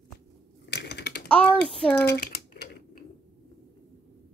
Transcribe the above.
Arthur.